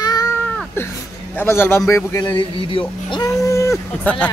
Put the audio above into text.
Abazali bami bebukela le video.